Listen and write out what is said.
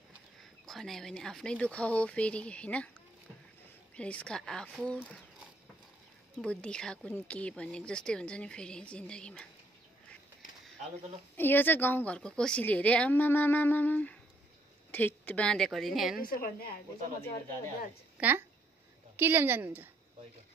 खनायो भने आफ्नै दुःख हो फेरि हैन। रिस्का आफू बुद्धि खाकुन के भनेको जस्तै हुन्छ नि फेरि जिन्दगीमा। यो चाहिँ गाउँघरको कोसेली अरे। आमामामामामा ठेट बाँधेको अरे नि हैन। कहाँ के ल्याउनु जानुहुन्छ?